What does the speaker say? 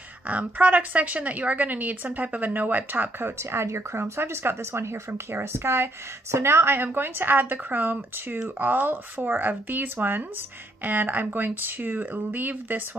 product section that you are going to need some type of a no wipe top coat to add your chrome. So I've just got this one here from Kiara Sky. So now I am going to add the chrome to all four of these ones, and I'm going to leave this